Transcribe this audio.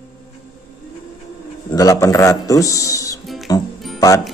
804.